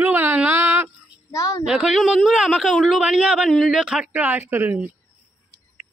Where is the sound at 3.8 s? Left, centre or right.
Centre.